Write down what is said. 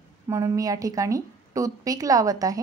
म्हणून मी या ठिकाणी टूथपिक लावत आहे.